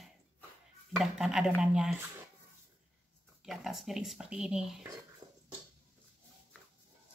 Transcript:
Pindahkan adonannya di atas piring seperti ini.